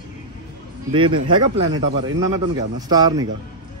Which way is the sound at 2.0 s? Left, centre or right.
Right.